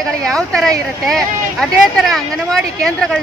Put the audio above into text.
ಯಾವ ಥರ ಇರುತ್ತೆ ಅದೇ ಥರ ಅಂಗನವಾಡಿ ಕೇಂದ್ರಗಳನ್ನ.